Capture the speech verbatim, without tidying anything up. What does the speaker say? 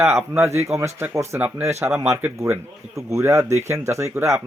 আপনার যে কমেন্টসটা করছেন, আপনি সারা মার্কেট ঘুরেন, একটু ঘুরে দেখেন, যাচাই করে।